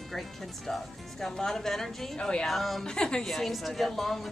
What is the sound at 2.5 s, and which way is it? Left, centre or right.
Speech, centre.